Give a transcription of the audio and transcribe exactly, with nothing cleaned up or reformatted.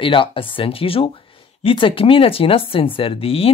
إلى استنتج لتكملة نص سردي.